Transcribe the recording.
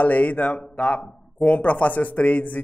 Falei, né? Tá? Compra, faça seus trades.